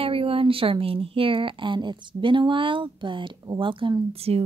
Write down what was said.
Everyone, Sharmaine here, and it's been a while, but welcome to